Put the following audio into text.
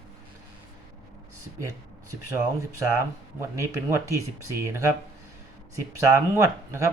11 12 13 งวดนี้เป็นงวดที่ 14 นะครับ 13 งวดนะครับ